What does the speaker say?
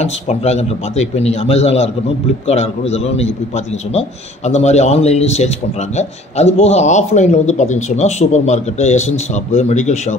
பண்ணுறாங்கன்ற பார்த்தா இப்போ நீங்கள் அமேசானாக இருக்கட்டும், ஃப்ளிப்கார்ட்டாக இருக்கட்டும், இதெல்லாம் நீங்கள் போய் பார்த்தீங்கன்னு சொன்னால் அந்த மாதிரி ஆன்லைன்லேயும் சேல்ஸ் பண்ணுறாங்க. அது போக ஆஃப்லைனில் வந்து பார்த்தீங்கன்னு சொன்னால் super market, essence shop, medical shop.